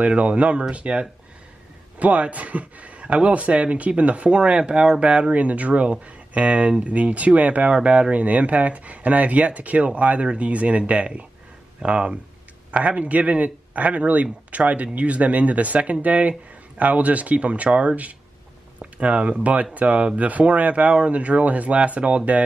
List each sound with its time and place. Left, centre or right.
0.0 s speech: right
5.3 s speech: right